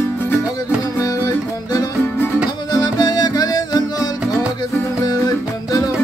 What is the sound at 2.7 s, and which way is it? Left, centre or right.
Music, left.